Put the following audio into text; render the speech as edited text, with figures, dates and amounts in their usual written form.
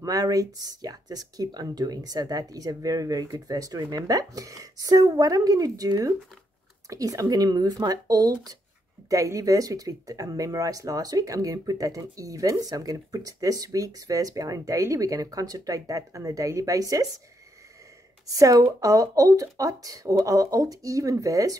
Merits. Yeah, just keep on doing. So that is a very, very good verse to remember. So what I'm going to do is I'm going to move my old daily verse, which we memorized last week. I'm going to put that in even. So I'm going to put this week's verse behind daily. We're going to concentrate that on a daily basis. So our old odd or our old even verse,